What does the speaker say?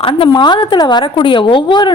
அந்த மாதத்துல வரக்கூடிய ஒவ்வொரு